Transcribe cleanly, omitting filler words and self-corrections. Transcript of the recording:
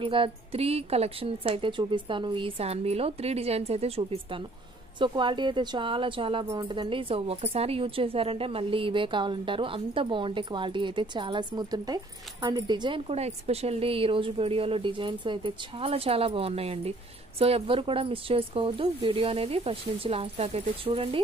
గా 3 కలెక్షన్స్ అయితే చూపిస్తాను. ఈ శాన్విలో 3 డిజైన్స్ అయితే చూపిస్తాను. సో క్వాలిటీ అయితే చాలా చాలా బాగుంటుందండి. సో ఒకసారి యూజ్ చేశారంటే మళ్ళీ ఇవే కావాలంటారు, అంత బాగుంటాయి. క్వాలిటీ అయితే చాలా స్మూత్ ఉంటాయి. అండ్ డిజైన్ కూడా ఎస్పెషల్లీ ఈరోజు వీడియోలో డిజైన్స్ అయితే చాలా చాలా బాగున్నాయండి. సో ఎవ్వరు కూడా మిస్ చేసుకోవద్దు. వీడియో అనేది ఫస్ట్ నుంచి లాస్ట్ దాకా అయితే చూడండి.